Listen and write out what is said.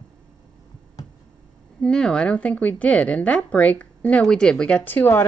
No, I don't think we did. In that break, no, we did. We got two autos.